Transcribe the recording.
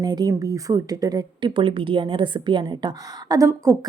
അരിയും ബീഫും ഇട്ടിട്ട് ഒരു അടിപൊളി ബിരിയാണി റെസിപ്പിയാണ് കേട്ടോ. അതും കുക്കർ.